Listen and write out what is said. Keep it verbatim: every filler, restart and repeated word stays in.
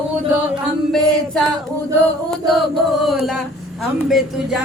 उदो आंबेचा उदो उदो बोला, आंबे तुझ्या.